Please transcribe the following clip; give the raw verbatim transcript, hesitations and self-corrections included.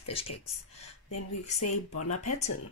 Fish cakes. Then we say bon appetit.